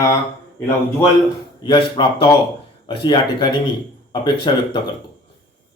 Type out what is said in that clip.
हिला उज्ज्वल यश प्राप्त व्हावं अशी या ठिकाणी मी अपेक्षा व्यक्त करतो.